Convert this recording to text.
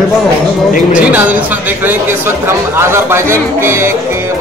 जी नाज़रीन, इस वक्त देख रहे हैं कि इस वक्त हम आज़रबाईजान के एक।